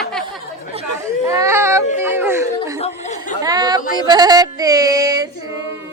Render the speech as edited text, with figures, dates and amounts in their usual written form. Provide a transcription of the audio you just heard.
Happy birthday to.